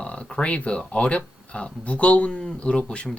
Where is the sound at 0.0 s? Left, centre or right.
Left.